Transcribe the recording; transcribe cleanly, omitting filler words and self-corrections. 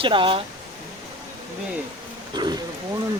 ஒரு போகணுன்னு.